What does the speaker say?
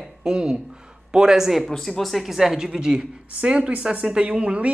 1. Por exemplo, se você quiser dividir 161